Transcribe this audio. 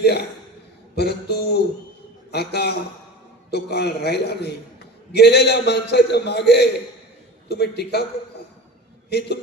आहे. परंतु आता तो काळ राहिला नाही. गेलेल्या माणसाच्या मागे तुम्ही टीका करता, ही तुमची.